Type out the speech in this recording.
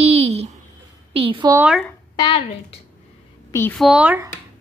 P. P for parrot. P for